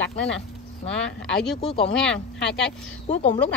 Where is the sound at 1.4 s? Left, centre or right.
Centre.